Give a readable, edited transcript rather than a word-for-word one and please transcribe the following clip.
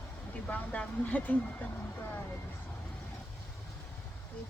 Diba ang dami nating matanim, guys? Wait.